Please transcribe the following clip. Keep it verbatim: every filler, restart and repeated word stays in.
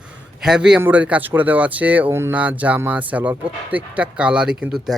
Heavy embroidery কাজ করে দেওয়া আছে। ওড়না, জামা, সালোয়ার প্রত্যেকটা কালারই কিন্তু।